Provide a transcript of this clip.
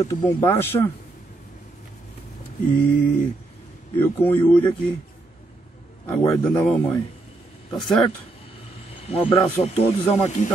Bombacha. E eu com o Yuri aqui, aguardando a mamãe. Tá certo? Um abraço a todos, é uma quinta.